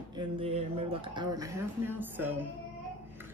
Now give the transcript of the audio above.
And then maybe like an hour and a half now. So.